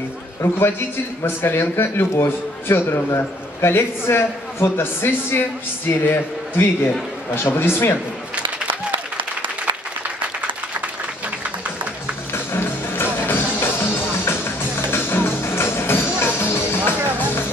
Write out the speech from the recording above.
Руководитель Москаленко Любовь Федоровна. Коллекция «Фотосессия в стиле Твиги». Ваши аплодисменты.